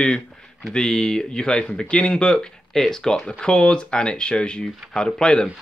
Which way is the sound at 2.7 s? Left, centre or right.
Centre.